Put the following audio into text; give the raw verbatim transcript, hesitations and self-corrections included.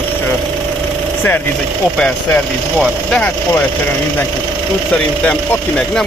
Szerviz, egy Opel szerviz volt, de hát olajat cserélni mindenki tud szerintem, aki meg nem.